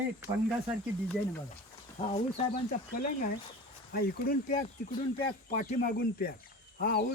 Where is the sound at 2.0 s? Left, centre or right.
Centre.